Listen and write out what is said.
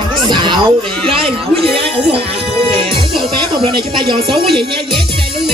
Xạo nè. Rồi quý vị ơi, ủng hộ bé vòng loại này chúng ta dò số quý vị nha. Vé đây luôn.